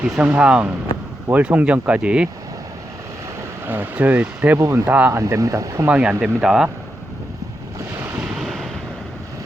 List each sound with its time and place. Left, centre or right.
0.0 s speech: centre
3.7 s speech: right
5.1 s speech: right
5.9 s speech: centre
8.4 s wind noise: centre